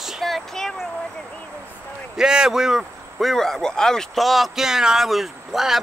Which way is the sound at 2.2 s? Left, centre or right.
Centre.